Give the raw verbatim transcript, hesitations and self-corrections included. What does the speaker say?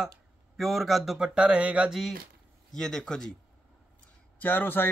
Pure का दुपट्टा रहेगा जी। ये देखो जी, चारों साइड।